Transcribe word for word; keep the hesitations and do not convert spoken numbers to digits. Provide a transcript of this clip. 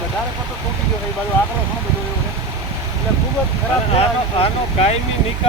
વધારે પડતો તૂટી ગયો છે, એ બાજુ આંકડો ઘણો બધો એવો છે, એટલે ખૂબ જ ખરાબ છે. આનો આનો કાયમી નિકાલ.